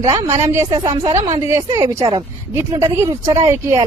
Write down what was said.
మనం చేస్తే సంసారం, మంది చేస్తే వ్యభిచారం. గిట్లుంటది రుచ్చ రాజకీయాలు.